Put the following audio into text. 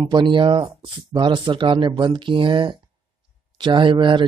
कंपनियां भारत सरकार ने बंद की हैं, चाहे वह।